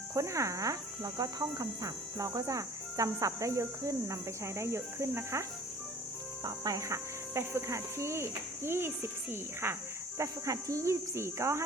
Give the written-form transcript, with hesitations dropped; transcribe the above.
ค้นหาแล้วก็ท่องคำศัพท์ เราก็จะจำศัพท์ได้เยอะขึ้นนำไปใช้ได้เยอะขึ้นนะคะ ต่อไปค่ะแบบฝึกหัดที่ 24 ค่ะ แบบฝึกหัดที่ 24 ก็ให้